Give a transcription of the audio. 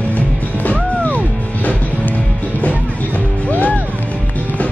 (no speech)